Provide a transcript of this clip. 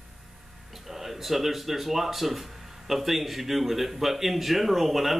So there's lots of things you do with it, but in general, when I'm